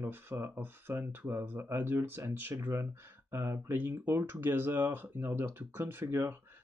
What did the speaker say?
Of fun to have adults and children playing all together in order to configure.